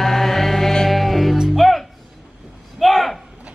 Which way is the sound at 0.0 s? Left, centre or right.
Centre.